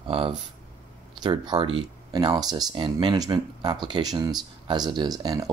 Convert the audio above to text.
of third-party analysis and management applications, as it is an